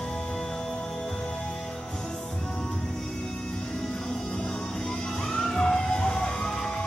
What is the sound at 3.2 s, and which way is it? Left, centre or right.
Music, centre.